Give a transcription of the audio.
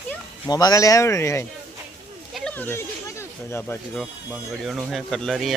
મોમા કાલે આવ્યો ને રિહાઈ. તો આ બાજુ તો બંગડીઓનું છે, કટલરી.